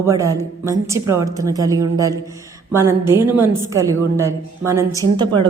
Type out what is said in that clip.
లోబడాలి, మంచి ప్రవర్తన కలిగి ఉండాలి, మనం దేని మనసు కలిగి ఉండాలి, మనం చింతపడ.